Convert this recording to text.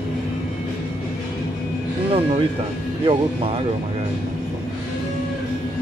Non novità, yogurt magro magari, non so.